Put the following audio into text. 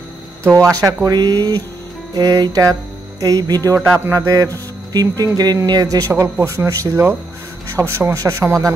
তো আশা করি এই ভিডিওটা আপনাদের ক্রিম্পিং গ্রিন নিয়ে যে সকল প্রশ্ন ছিল সব সমস্যার সমাধান।